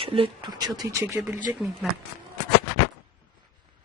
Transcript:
Şöyle dur, çatıyı çekebilecek miyim ben?